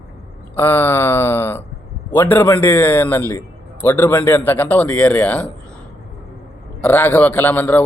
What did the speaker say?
ವಡ್ಡರ ಬಂಡಿನಲ್ಲಿ, ವಡ್ಡರ ಬಂಡಿ ಅಂತಕ್ಕಂಥ ಒಂದು ಏರಿಯಾ, ರಾಘವ ಕಲಾಮಂದಿರ.